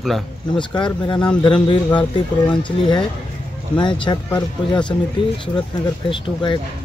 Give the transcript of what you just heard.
नमस्कार, मेरा नाम धर्मवीर भारती पूर्वांचली है। मैं छठ पर्व पूजा समिति सूरत नगर फेज 2 का एक